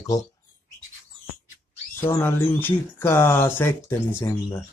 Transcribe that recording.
Sono all'incirca 7, mi sembra.